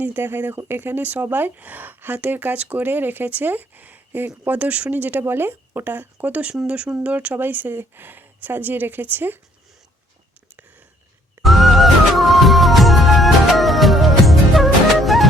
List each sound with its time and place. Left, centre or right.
0.0 s speech: right
11.4 s music: centre